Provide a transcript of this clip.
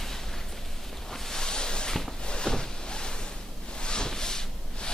(no speech)